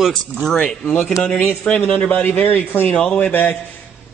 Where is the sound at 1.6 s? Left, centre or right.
Left.